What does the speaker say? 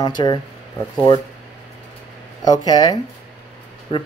Counter, Dark Lord. Okay.